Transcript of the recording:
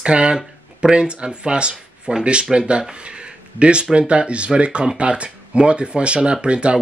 Scan, print and fax from this printer. This printer is very compact, multifunctional printer.